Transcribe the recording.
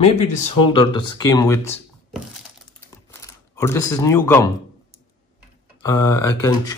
Maybe this holder that came with, or this is new gum. I can.